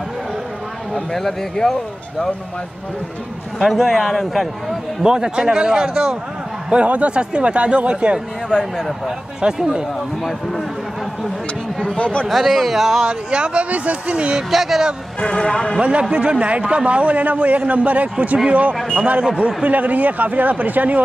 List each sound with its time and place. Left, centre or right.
1.1 s speech: centre
3.9 s a man's voice: centre
5.0 s speech: right
6.7 s speech: right; by 9.8 s centre
12.0 s speech: left
12.3 s a man's voice: centre
13.0 s speech: right
14.5 s speech: centre
15.1 s speech: centre
15.8 s a man's voice: right